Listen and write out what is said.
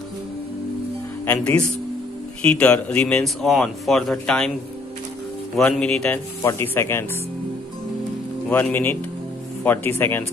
And this heater remains on for the time 1 minute and 40 seconds. 1 minute 40 seconds.